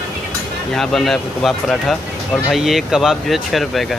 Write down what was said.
यहाँ बन रहा है आपको कबाब पराठा। और भाई ये एक कबाब जो है 6 रुपये का है।